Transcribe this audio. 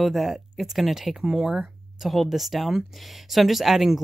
That it's going to take more to hold this down. So I'm just adding glue.